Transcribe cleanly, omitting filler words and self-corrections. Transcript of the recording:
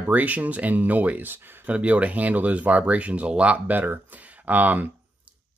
Vibrations and noise. It's going to be able to handle those vibrations a lot better.